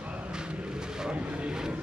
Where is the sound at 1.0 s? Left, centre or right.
Centre.